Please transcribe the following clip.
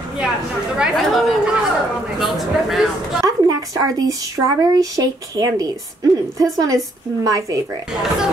Yeah, no, the rice. I love it. Melts in your mouth. Up next are these strawberry shake candies. This one is my favorite.